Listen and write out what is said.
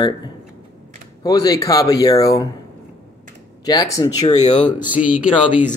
Jose Caballero, Jackson Chourio. See, you get all these